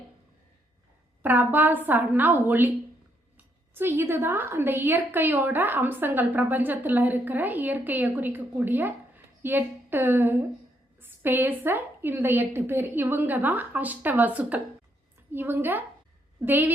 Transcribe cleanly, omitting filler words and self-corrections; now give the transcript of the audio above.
பிரபாசான்னா ஒளி. ஸோ இதுதான் அந்த இயற்கையோட அம்சங்கள். பிரபஞ்சத்தில் இருக்கிற இயற்கையை குறிக்கக்கூடிய 8 ஸ்பேஸை இந்த 8 பேர், இவங்க தான் அஷ்டவசுக்கள். இவங்க தெய்வீக.